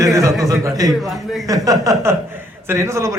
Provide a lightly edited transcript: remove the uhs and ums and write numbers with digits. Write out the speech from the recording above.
சந்தோஷம். சரி, என்ன சொல்ல போறீங்க?